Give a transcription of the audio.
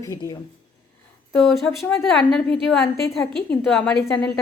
Video. তো সবসময় তো রান্নার ভিডিও আনতেই থাকি, কিন্তু আমার এই চ্যানেলটা।